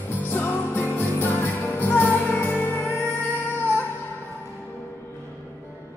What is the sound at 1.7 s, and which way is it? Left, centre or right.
Music, left.